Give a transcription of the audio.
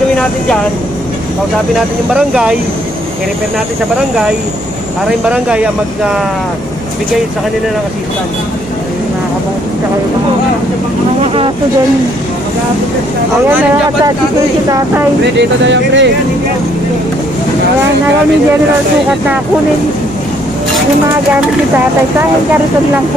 Gawin natin dyan, kausapin natin yung barangay, i-refer natin sa barangay, para yung barangay ang magbigay sa kanila ng assistance. Mga kabati, tsaka yung mga aso din. Ayan, nakakasabi ko si tatay. Pre, dito tayo, pre. Ayan, alam ni General Sukat na kunin yung mga gamit ni tatay. Tanging kariton lang po.